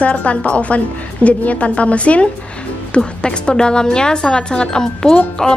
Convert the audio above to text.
Tanpa oven, jadinya tanpa mesin. Tuh, tekstur dalamnya sangat-sangat empuk.